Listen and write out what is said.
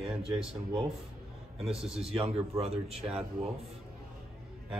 And Jason Wolf, and this is his younger brother, Chad Wolf.